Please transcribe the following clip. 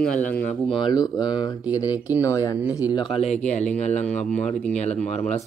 අල්ලන් ආපු මාළු ටික දෙනෙක් ඉන්නවා. යන්නේ සිල්වා කලර් එකේ ඇලෙන් අල්ලන් ආපු මාළු. ඉතින් එයාලත් මාරම ලස්සනයි.